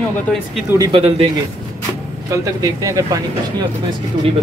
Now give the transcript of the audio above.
होगा तो इसकी तूड़ी बदल देंगे। कल तक देखते हैं, अगर पानी कुछ नहीं होता तो इसकी तूड़ी बदल।